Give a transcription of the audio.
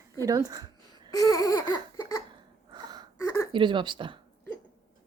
이런. 이러지 맙시다.